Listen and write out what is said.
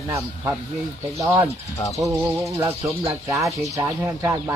นำความดีไปดอน ครับ ผู้รักสมรักษาถิ่นฐานแห่งชาติ